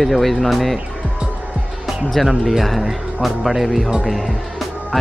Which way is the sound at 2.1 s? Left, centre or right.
Centre.